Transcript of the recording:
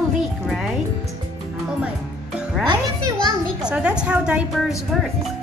Leak, right? Oh my. Right? I can see one leak. So that's how diapers work.